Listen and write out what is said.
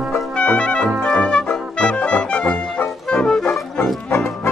(no speech)